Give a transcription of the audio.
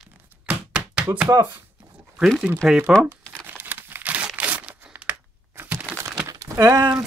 Good stuff. Printing paper. And